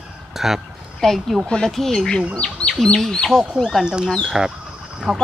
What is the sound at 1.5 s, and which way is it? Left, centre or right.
Speech, left.